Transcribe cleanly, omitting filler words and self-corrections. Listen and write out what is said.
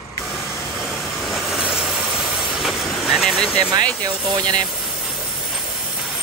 Anh em đi xe máy, xe ô tô nha anh em.